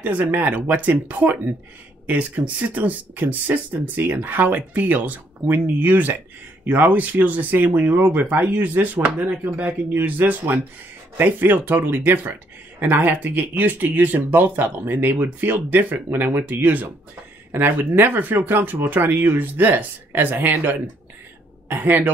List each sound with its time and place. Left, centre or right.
0.0 s speech: right